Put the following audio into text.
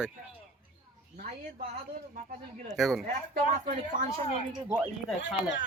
দেখুন। একটা মাছ মানে 500 নেমে।